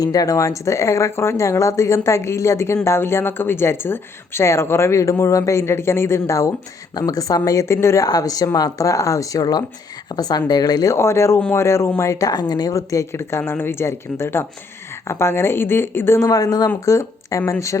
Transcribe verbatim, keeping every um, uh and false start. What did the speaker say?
പെയിൻറ്റാണ് വാങ്ങിച്ചത്. ഏറെക്കുറെ ഞങ്ങളധികം തികയില്ല, അധികം ഉണ്ടാവില്ല എന്നൊക്കെ വിചാരിച്ചത്. പക്ഷേ ഏറെക്കുറെ വീട് മുഴുവൻ പെയിന്റ് അടിക്കാൻ ഇതുണ്ടാവും. നമുക്ക് സമയത്തിന്റെ ഒരു ആവശ്യം മാത്രമേ ആവശ്യമുള്ളൂ. അപ്പോൾ സൺഡേകളിൽ ഓരോ റൂം ഓരോ റൂമായിട്ട് അങ്ങനെ വൃത്തിയാക്കി എടുക്കാമെന്നാണ് വിചാരിക്കുന്നത് കേട്ടോ. അപ്പോൾ അങ്ങനെ ഇത് ഇതെന്ന് പറയുന്നത് നമുക്ക് എമൻഷൻ.